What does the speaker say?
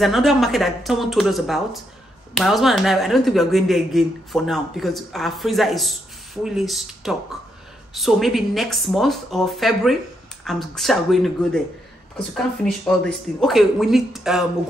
Another market that someone told us about. My husband and I don't think we are going there again for now because our freezer is fully stocked. So maybe next month or February, I'm sure going to go there because we can't finish all these things. Okay, we need.